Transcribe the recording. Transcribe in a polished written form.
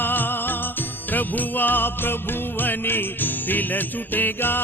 ప్రభువా ప్రభువని పిలచుటెగా.